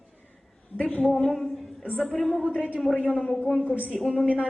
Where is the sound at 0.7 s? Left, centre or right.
Left.